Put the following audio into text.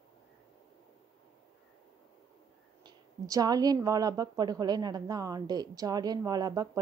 ஜாலியன் வாலாபாக் படுகொலை நடந்த ஆண்டு. ஜாலியன் வாலாபாக்.